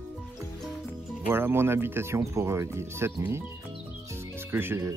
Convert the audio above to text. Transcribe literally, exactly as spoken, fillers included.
Voilà mon habitation pour cette nuit. Ce que j'ai.